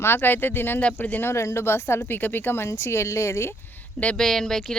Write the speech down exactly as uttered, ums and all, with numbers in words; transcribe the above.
మాకైతే దినం తప్పి దినం రెండు బస్తాలు పిక పిక మంచిగా వెళ్ళేది. డెబ్బై ఎనభై కిలో.